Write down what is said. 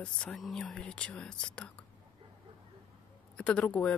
Не увеличивается так. Это другое.